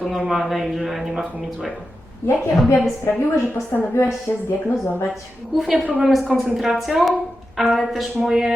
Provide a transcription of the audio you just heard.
To normalne i że nie ma w tym nic złego. Jakie objawy sprawiły, że postanowiłaś się zdiagnozować? Głównie problemy z koncentracją, ale też moje